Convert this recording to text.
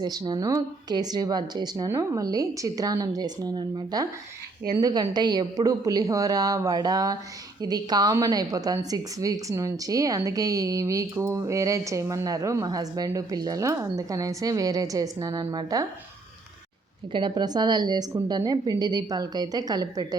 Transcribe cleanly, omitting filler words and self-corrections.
చేసినాను, కేసరీబాత్ చేసినాను, మళ్ళీ చిత్రాన్నం చేసినాను అనమాట. ఎందుకంటే ఎప్పుడు పులిహోర, వడ ఇది కామన్ అయిపోతుంది 6 వీక్స్ నుంచి. అందుకే ఈ వీకు వేరే చేయమన్నారు మా హస్బెండ్ పిల్లలు, అందుకనేసి వేరే చేసినాను అనమాట. ఇక్కడ ప్రసాదాలు చేసుకుంటానే పిండి దీపాలకైతే కలిపి.